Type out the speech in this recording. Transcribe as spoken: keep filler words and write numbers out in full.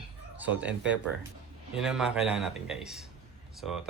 Salt and pepper. Yun lang mga kailangan natin, guys. So,